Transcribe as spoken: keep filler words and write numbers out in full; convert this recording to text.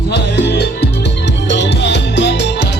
ไทย สาวงามวันจัน